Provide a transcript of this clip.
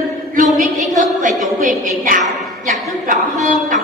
Luôn biết ý thức về chủ quyền biển đảo, nhận thức rõ hơn tầm.